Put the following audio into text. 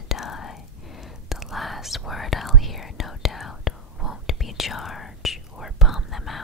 Die. The last word I'll hear, no doubt, won't be charge or bomb them out.